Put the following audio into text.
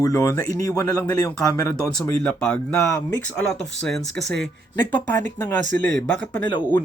Na iniwan na lang nila yung camera doon sa may lapag na makes a lot of sense kasi nagpapanik na nga sila eh. Bakit pa nila